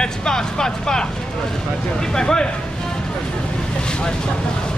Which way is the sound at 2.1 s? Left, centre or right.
Centre.